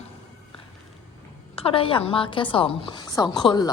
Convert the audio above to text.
เข้าได้อย่างมากแค่สองคนเหรอ